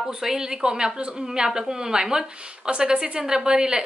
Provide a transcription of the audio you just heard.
Pus-o Ildiko, mi-a plăcut mult mai mult. O să găsiți întrebările.